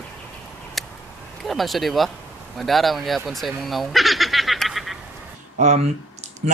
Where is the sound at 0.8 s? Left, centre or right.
Centre.